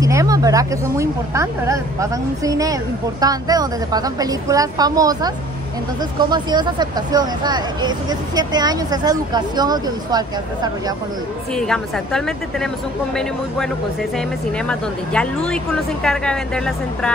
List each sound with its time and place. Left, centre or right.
0.0 s speech: centre
11.5 s speech: centre
14.7 s speech: centre